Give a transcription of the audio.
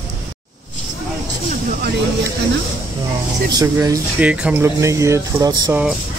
अच्छा लग रहा ऑरेलिया का ना। सो गाइस एक हम लोग ने ये थोड़ा सा।